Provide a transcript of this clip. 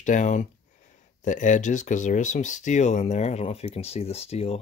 Down the edges because there is some steel in there. I don't know if you can see the steel.